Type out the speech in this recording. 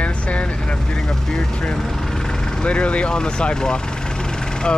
Afghanistan, and I'm getting a beard trim literally on the sidewalk.